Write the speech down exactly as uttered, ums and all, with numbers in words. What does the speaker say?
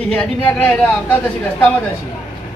હેડી નીકળ્યા એટલે આવતા જ હશે, રસ્તામાં જ હશે.